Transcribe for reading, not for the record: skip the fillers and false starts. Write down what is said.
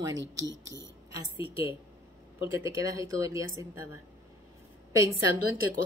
Juanikiki. Así que, ¿por qué te quedas ahí todo el día sentada? Pensando en qué